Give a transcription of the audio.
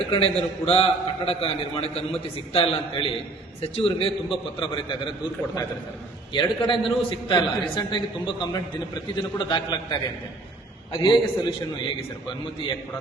ಕಡೆಯಿಂದಲೂ ಕೂಡ ಕಟ್ಟಡ ನಿರ್ಮಾಣಕ್ಕೆ ಅನುಮತಿ ಸಿಗ್ತಾ ಇಲ್ಲ ಅಂತ ಹೇಳಿ ಸಚಿವರಿಗೆ ತುಂಬಾ ಪತ್ರ ಬರೀತಾ ಇದ್ದಾರೆ, ದೂರು ಕೊಡ್ತಾ ಇದ್ದಾರೆ ಸರ್. ಎರಡು ಕಡೆಯಿಂದನೂ ಸಿಗ್ತಾ ಇಲ್ಲ. ರೀಸೆಂಟ್ ಆಗಿ ತುಂಬಾ ಕಂಪ್ಲೇಂಟ್ ದಿನ ಪ್ರತಿದಿನ ಕೂಡ ದಾಖಲಾಗ್ತಾ ಇದೆ ಅಂತೆ. ಅದು ಹೇಗೆ ಸೊಲ್ಯೂಷನ್ ಹೇಗೆ ಸರ್? ಅನುಮತಿ ಯಾಕೆ ಕೊಡ?